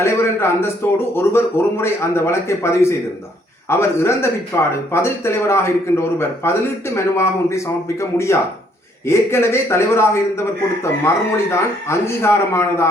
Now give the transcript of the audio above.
தலைவர் என்ற அந்தஸ்தோடு ஒருவர் ஒருமுறை அந்த வழக்கை பதிவு செய்திருந்தார். அவர் இறந்த பிற்பாடு பதில் தலைவராக இருக்கின்ற ஒருவர் பதிலீட்டு மனுவாக ஒன்றை சமர்ப்பிக்க முடியாது. ஏற்கனவே தலைவராக இருந்தவர் கொடுத்த மறுமொழிதான் அங்கீகாரமானதாக.